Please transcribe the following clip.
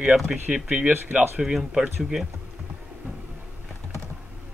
या पीछे previous class में भी हम पढ़ चुके हैं।